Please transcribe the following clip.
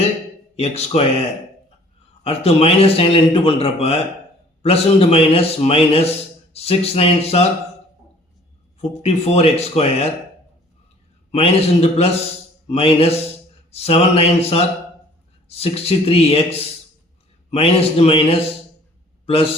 X square. அடுத்து minus நைனில் into பண்ணுறப்ப plus into minus minus, six nines are 54 x square, minus into plus minus, seven nines are 63 x, minus into minus plus.